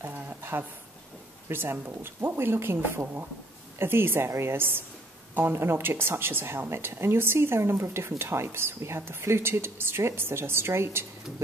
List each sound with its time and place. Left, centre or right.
0.0 s a woman's voice: right